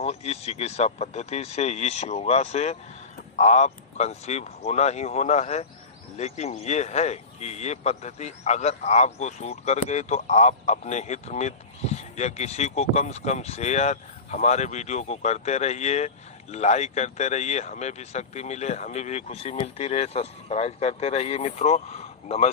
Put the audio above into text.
इस चिकित्सा पद्धति से, इस योगा से आप कंसीव होना ही होना है। लेकिन ये है कि ये पद्धति अगर आपको सूट कर गई तो आप अपने हित मित्र या किसी को कम से कम शेयर हमारे वीडियो को करते रहिए, लाइक करते रहिए, हमें भी शक्ति मिले, हमें भी खुशी मिलती रहे। सब्सक्राइब करते रहिए मित्रों। नमस्कार।